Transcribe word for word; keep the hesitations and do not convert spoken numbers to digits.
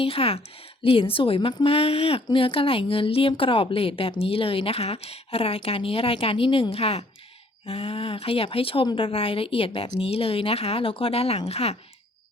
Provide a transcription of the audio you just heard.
นี่ค่ะ เหรียญสวยมากๆ เนื้อกระไหลเงินเลี่ยมกรอบเลสแบบนี้เลยนะคะ รายการนี้รายการที่หนึ่งค่ะ อ่าขยับให้ชมรายละเอียดแบบนี้เลยนะคะ แล้วก็ด้านหลังค่ะ